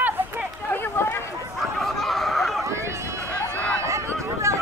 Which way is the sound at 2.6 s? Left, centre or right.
Right.